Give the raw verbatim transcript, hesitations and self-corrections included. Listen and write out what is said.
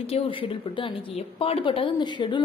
ஒரு ஷெட்யூல் போட்டு அன்னைக்கு எப்பாடுபட்டாலும் அந்த ஷெட்யூல்.